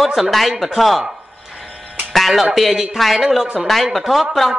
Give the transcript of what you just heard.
តសំដែងពធ កាលលោកទាយិថែហ្នឹង លោកសំដែងពធប្រុស។